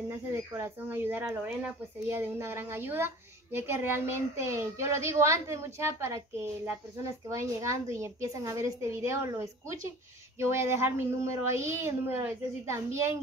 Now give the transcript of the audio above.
Nace de corazón ayudar a Lorena, pues sería de una gran ayuda, ya que realmente, yo lo digo antes, mucha, para que las personas que vayan llegando y empiezan a ver este video lo escuchen. Yo voy a dejar mi número ahí, el número de Ceci también.